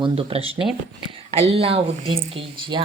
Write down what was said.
ಒಂದು ಪ್ರಶ್ನೆ, ಅಲ್ಲಾವುದ್ದೀನ್ ಖಿಲ್ಜಿಯ.